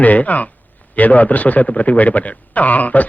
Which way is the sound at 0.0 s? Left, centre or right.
Left.